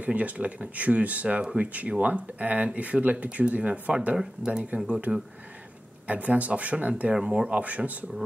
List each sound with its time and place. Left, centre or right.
0.0 s speech: right
1.7 s speech: right
6.0 s speech: right